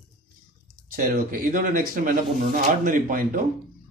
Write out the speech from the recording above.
சரி, ஓகே. இதோட நெக்ஸ்ட் நம்ம என்ன பண்ணணும்னா ஆர்டினரி பாயிண்ட்டும்.